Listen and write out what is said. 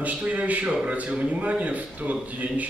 На что я еще обратил внимание в тот день,